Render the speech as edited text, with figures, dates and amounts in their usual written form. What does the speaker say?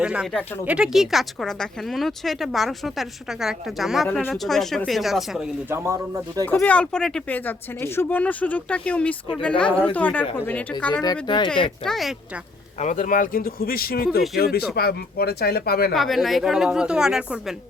না। এটা একটা নতুন এটা কি কাজ করা দেখেন, মনে হচ্ছে এটা 1200-1300 টাকার একটা জামা, আপনারা 600 পেয়ে যাচ্ছেন। কিন্তু জামা আর ওড়না দুটাই খুবই অল্প রেটে পেয়ে যাচ্ছেন। এই সুবর্ণ সুযোগটা কেউ মিস করবেন না, দ্রুত অর্ডার করবেন। এটা কালার হবে দুইটা, একটা একটা। আমাদের মাল কিন্তু খুবই সীমিত, কেউ বেশি পরে চাইলে পাবে না। পাবেন না, এই কারণে দ্রুত অর্ডার করবেন।